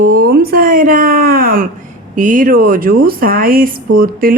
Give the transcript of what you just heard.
ఓం సాయిరామ్. ఈరోజు సాయి స్ఫూర్తిలో.